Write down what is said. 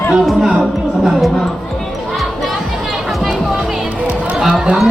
คำถามคำถามครับ อาบน้ำยังไงทำไมตัวเหม็น อาบน้ำ